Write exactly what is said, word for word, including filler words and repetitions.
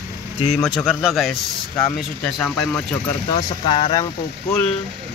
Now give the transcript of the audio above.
Di Mojokerto guys, kami sudah sampai Mojokerto sekarang pukul.